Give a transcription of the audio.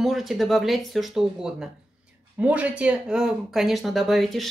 Можете добавлять все, что угодно. Можете, конечно, добавить и